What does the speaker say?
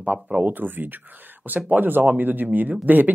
Papo para outro vídeo. Você pode usar o amido de milho, de repente.